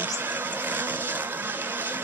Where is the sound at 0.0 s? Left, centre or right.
Right.